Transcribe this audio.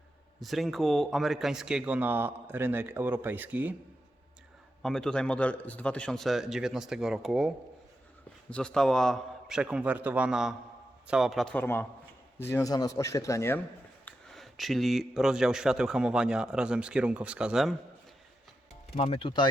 Z rynku amerykańskiego na rynek europejski. Mamy tutaj model z 2019 roku. Została przekonwertowana cała platforma związana z oświetleniem, czyli rozdział świateł hamowania razem z kierunkowskazem. Mamy tutaj